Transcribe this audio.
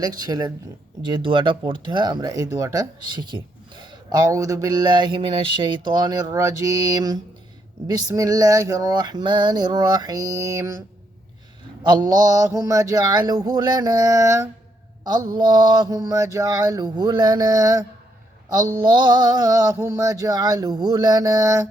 ছেলের যে দোয়াটা পড়তে হয়, আমরা এই দোয়াটা শিখি। আউযু বিল্লাহি মিনাশ শাইতানির রাজিম। বিসমিল্লাহির রহমানির রহিম। আল্লাহুম্মা জাআলহু লানা, আল্লাহুম্মা জাআলহু লানা, আল্লাহুম্মা জাআলহু লানা।